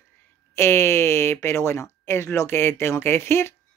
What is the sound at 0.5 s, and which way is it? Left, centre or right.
Speech, left.